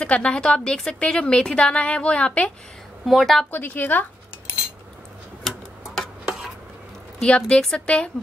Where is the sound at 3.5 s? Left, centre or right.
Left.